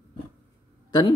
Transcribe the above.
Tính.